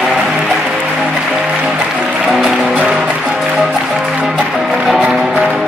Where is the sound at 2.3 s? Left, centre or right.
Centre.